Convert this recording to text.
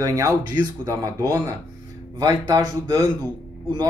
Ganhar o disco da Madonna vai estar ajudando o